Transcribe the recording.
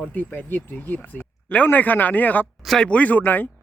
ตอนที่8 24 24 แล้วในขณะนี้ครับ ใส่ปุ๋ยสูตรไหน